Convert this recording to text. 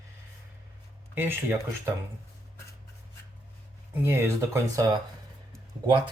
Jeśli jakoś tam nie jest do końca gładki,